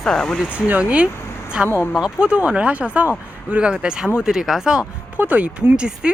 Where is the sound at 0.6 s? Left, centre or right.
Centre.